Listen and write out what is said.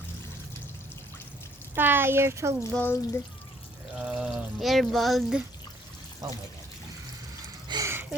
Pa, you're so bald. You're bald. Oh my God.